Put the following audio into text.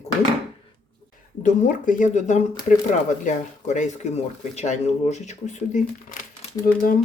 До моркви я додам приправа для корейської моркви, чайну ложечку сюди додам.